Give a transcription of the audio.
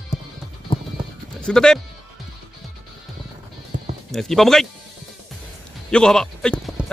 すぐ立て。ナイスキーパーもう一回。横幅。はい。